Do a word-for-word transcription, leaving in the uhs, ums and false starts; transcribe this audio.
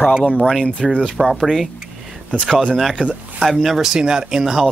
Problem running through this property that's causing that, because I've never seen that in the house.